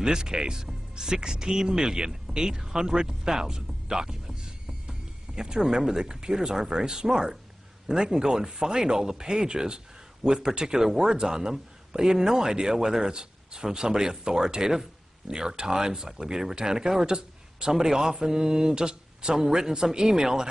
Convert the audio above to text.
In this case, 16,800,000 documents. You have to remember that computers aren't very smart. And they can go and find all the pages with particular words on them, but you have no idea whether it's from somebody authoritative, New York Times, Encyclopedia Britannica, or just somebody off in just some email that